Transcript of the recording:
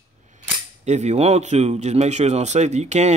If you want to, just make sure it's on safety. You can.